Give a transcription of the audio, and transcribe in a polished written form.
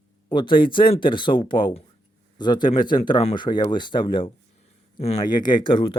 Оцей центр совпав з тими центрами, що я виставляв. Як я кажу,